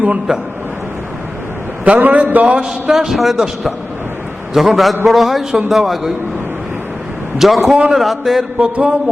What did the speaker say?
ঘন্টা, তার মানে 10টা 10:30, যখন রাত বড় হয় সন্ধ্যাও আগেই, যখন রাতের প্রথম।